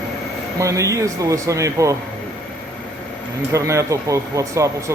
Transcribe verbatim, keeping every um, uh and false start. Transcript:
Ми не їздили, самі по інтернету, по WhatsApp.